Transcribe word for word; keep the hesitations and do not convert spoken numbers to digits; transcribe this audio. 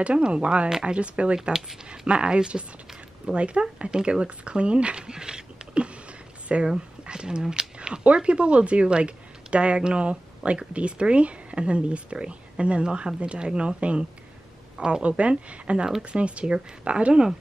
I don't know why. I just feel like that's, my eyes just like that. I think it looks clean. So I don't know. Or people will do like diagonal, like these three and then these three, and then they'll have the diagonal thing all open, and that looks nice too. But I don't know.